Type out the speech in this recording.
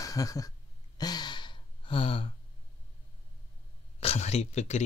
うん。このリップクリ